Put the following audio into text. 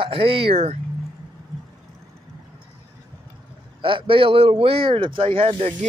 Here, that'd be a little weird if they had to get.